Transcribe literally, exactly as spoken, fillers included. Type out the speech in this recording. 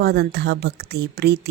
ಆದಂತಹ ಭಕ್ತಿ, ಪ್ರೀತಿ.